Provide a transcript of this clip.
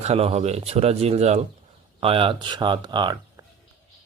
দেখানো হবে। সূরা জিলজাল আয়াত 7-8।